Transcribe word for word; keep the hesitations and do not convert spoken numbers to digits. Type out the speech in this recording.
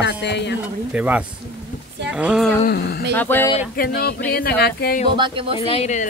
Te vas. Ah, pues que no prendan aquello. Boba que vos el aire de